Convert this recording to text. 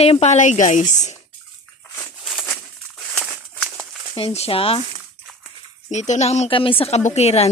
Yung palay, guys. Yan siya. Dito naman kami sa kabukiran.